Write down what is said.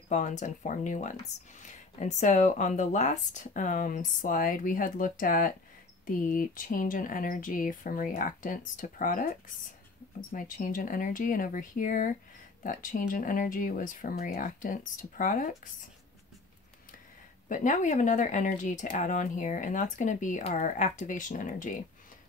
Bonds and form new ones. And so on the last slide, we had looked at the change in energy from reactants to products. That was my change in energy, and over here, that change in energy was from reactants to products. But now we have another energy to add on here, and that's going to be our activation energy.